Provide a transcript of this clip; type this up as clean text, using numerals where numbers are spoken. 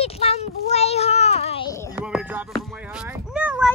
From way high. You want me to drop it from way high? No, I